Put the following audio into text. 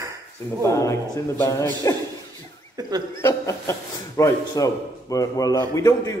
It's in the bag. It's in the bag. Right, so we don't do.